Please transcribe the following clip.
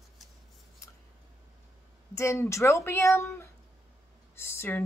Dendrobium